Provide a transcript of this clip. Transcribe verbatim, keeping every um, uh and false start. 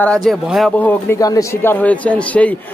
তারা যে ভয়াবহ অগ্নিকাণ্ডের শিকার হয়েছেন সেই।